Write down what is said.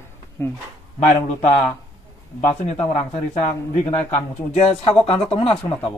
Mairung luta, bachwini tamo rangchak richak, rignai kanmung chumung je sago kanjak tongmani aswkno tabuk.